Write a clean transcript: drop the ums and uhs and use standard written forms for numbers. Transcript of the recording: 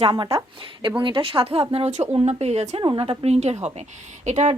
জামাটা, এবং এটার সাথেও আপনারা হচ্ছে ওড়না পেয়ে যাচ্ছেন, ওড়নাটা প্রিন্টের হবে। এটার